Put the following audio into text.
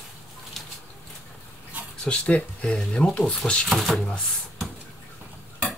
そして、根元を少し切り取ります。